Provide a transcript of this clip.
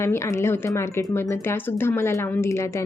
मी आणल्या होत्या मार्केटमधनं, त्यासुद्धा मला लावून दिल्या त्यांनी.